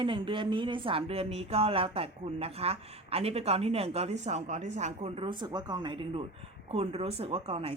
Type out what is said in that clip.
1 เดือนนี้ใน 3 เดือนนี้ก็แล้วแต่คุณนะคะ อันนี้เป็นกองที่ 1 กองที่ 2 กองที่ 3 คุณรู้สึกว่ากองไหนดึงดูด คุณรู้สึกว่ากองไหน